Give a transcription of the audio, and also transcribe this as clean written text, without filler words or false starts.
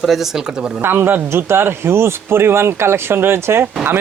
প্রাইসে সেল করতে পারবেন। চামড়ার জুতার হিউজ পরিমাণ কালেকশন রয়েছে। আমি।